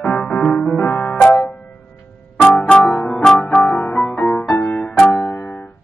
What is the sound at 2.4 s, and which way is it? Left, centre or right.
Keyboard, centre.